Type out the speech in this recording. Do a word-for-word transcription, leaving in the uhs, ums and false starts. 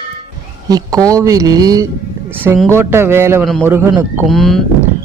இக்கோவிலில் செங்கோட்ட வேலவன் முருகனுக்கும்.